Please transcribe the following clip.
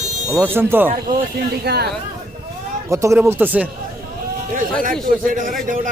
ভালো আছেন তো? কত করে বলতেছে?